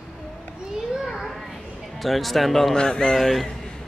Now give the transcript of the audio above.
Don't stand on that though.